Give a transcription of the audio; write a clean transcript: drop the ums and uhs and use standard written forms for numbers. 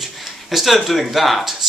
Instead of doing that,